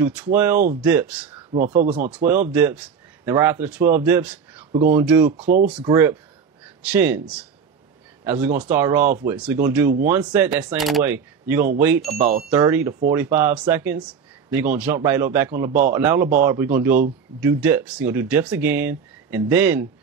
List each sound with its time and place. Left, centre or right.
0.0 s speech: centre
1.5 s speech: right
2.0 s speech: centre
5.4 s speech: right
5.8 s speech: centre
12.1 s speech: right
12.4 s speech: centre